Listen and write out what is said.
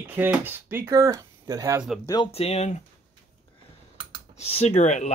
Kegg speaker that has the built-in cigarette